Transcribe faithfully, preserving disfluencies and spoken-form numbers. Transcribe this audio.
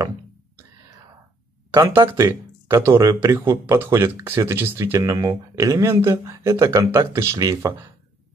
Контакты, которые подходят к светочувствительному элементу, это контакты шлейфа.